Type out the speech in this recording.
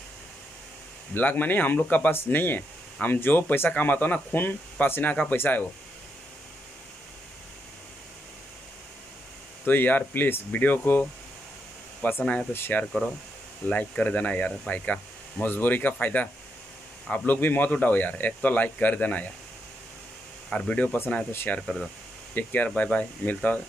Black money हम लोग का पास नहीं है। हम जो पैसा कमाता हो ना, खून पसीना का पैसा है वो। तो यार प्लीज़ वीडियो को पसंद आया तो शेयर करो, लाइक कर देना यार। भाई का मजबूरी का फ़ायदा आप लोग भी मत उठाओ यार, एक तो लाइक कर देना यार, और वीडियो पसंद आया तो शेयर कर दो। Take care, bye bye, मिलता हूँ।